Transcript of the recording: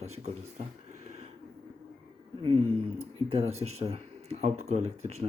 się korzysta. I teraz jeszcze autko elektryczne.